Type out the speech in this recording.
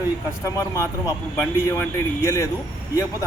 ఈ కస్టమర్ మాత్రం అప్పుడు బండి ఇవ్వమంటే ఇయ్యలేదు. ఇవ్వకపోతే.